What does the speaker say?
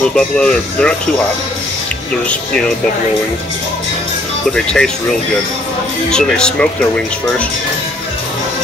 The buffalo, they're not too hot. They're just, you know, buffalo wings. But they taste real good. So they smoke their wings first.